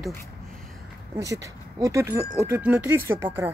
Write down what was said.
Значит, вот тут внутри все